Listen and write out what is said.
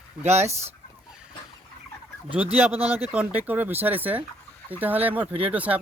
গাইছ, যদি আপোনালোকে কণ্টেক্ট কৰিব বিচাৰিছে, তেতিয়াহ'লে মোৰ ভিডিঅ'টো চাই।